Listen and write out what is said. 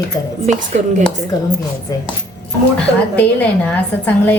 हे करायचं. मिक्स करून घ्यायचं. मिक्स करून घ्यायचंय. हा तेल आहे ना, असं चांगलं.